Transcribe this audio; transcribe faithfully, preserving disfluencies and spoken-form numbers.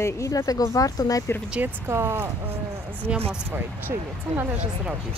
I dlatego warto najpierw dziecko z nią oswoić. Czyli co należy zrobić?